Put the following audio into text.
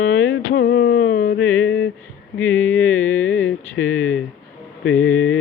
ভরে গিয়েছে।